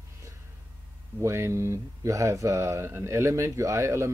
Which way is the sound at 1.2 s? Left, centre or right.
Right.